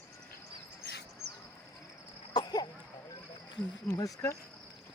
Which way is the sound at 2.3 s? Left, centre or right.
Left.